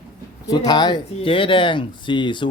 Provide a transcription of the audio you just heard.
สุดท้ายเจ๊แดง40